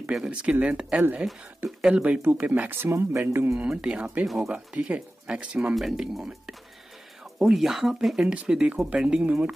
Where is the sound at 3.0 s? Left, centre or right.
Right.